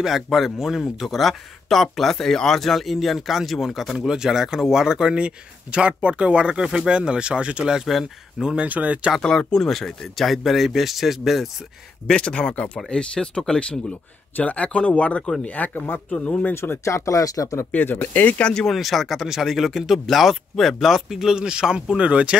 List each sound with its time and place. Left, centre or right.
0.0 s speech: centre; by 7.7 s right
7.9 s speech: centre
8.4 s speech: centre
8.6 s speech: right
9.5 s speech: centre
12.1 s speech: left
12.8 s speech: left
15.4 s speech: left
16.1 s speech: left
16.5 s speech: left
17.4 s speech: left
18.4 s speech: left
18.7 s speech: centre; by 22.4 s right